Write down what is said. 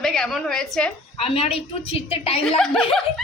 কেমন হয়েছে? আমি আর একটু ছিটতে টাইম লাগবে।